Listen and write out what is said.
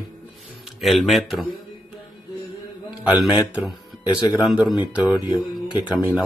El metro. Al metro, ese gran dormitorio que camina.